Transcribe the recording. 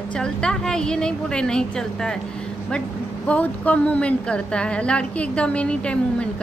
चलता है, ये नहीं बोल रहे नहीं चलता है, बट बहुत कम मूवमेंट करता है। लड़की एकदम any time movement.